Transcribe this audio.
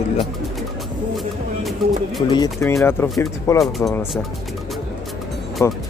Puli 7000 atrofga bitib qoladi, xudo xohlasa. Xo'p.